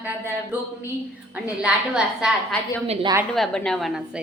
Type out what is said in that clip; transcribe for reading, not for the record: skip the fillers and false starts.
બ્લોકની અને લાડવા સાથ. આજે અમે લાડવા બનાવવાના છે.